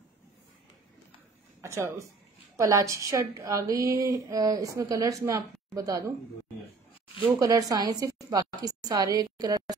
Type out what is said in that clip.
अच्छा, उस पलाची शर्ट आ गई है। इसमें कलर्स मैं आपको बता दूं, दो कलर्स आए सिर्फ, बाकी सारे कलर्स।